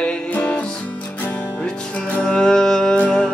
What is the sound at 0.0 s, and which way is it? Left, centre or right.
Music, left.